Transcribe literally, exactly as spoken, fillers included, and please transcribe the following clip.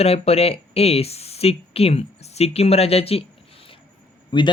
आहे पर्याय ए, सिक्कीम. सिक्कीम राज्याची विधान.